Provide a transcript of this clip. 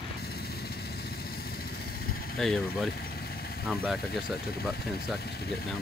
Hey everybody, I'm back. I guess that took about 10 seconds to get down.